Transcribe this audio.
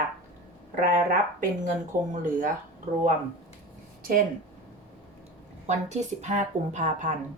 รายรับเป็นเงินคงเหลือรวม เช่น วันที่ 15 กุมภาพันธ์